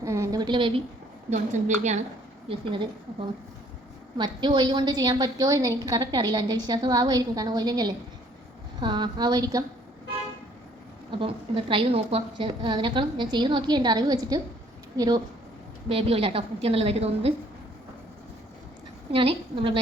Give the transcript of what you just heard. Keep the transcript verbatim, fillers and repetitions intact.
എന്റെ വീട്ടിലെ baby Johnson ബേബിയാണ് use ചെയ്യുന്നത്. അപ്പം മറ്റു ഓയിൽ കൊണ്ട് ചെയ്യാൻ പറ്റുമോ എന്ന് എനിക്ക് കറക്റ്റ് അറിയില്ല. എന്റെ വിശ്വാസം ആവുമായിരിക്കും, കാരണം ഓയിൽ തന്നെയല്ലേ, ആ ആവുമായിരിക്കാം. അപ്പം ഒന്ന് ട്രൈ ചെയ്ത് നോക്കുക. പക്ഷേ അതിനേക്കാളും ഞാൻ ചെയ്ത് നോക്കി എന്റെ അറിവ് വെച്ചിട്ട് ഈ ഒരു ബേബി ഓയിലാട്ടോ ഏറ്റവും നല്ലതായിട്ട് തോന്നുന്നത്. ഞാൻ നമ്മുടെ.